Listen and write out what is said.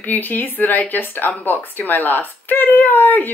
Beauties that I just unboxed in my last video.